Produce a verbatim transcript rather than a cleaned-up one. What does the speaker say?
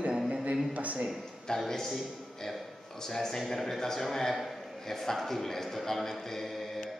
En vez de un paseo. Tal vez sí, eh, o sea, esa interpretación es, es factible, es totalmente.